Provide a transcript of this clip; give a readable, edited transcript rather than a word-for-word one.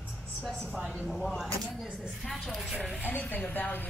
Specified in the law. And then there's this catch-all term, anything of value.